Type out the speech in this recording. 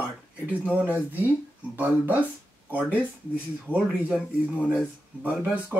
It is known as the bulbus cordis. This is whole region is known as bulbus.